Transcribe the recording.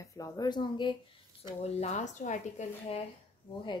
Flowers होंगे। So last जो article है वो है।